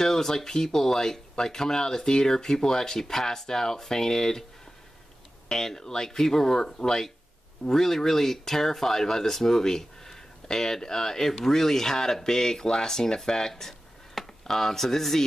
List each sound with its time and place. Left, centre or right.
0.0 s speech: centre
5.5 s speech: left
13.5 s a sound: centre